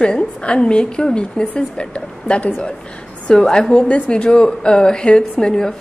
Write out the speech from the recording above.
Strengths and make your weaknesses better. That is all. So I hope this video helps many of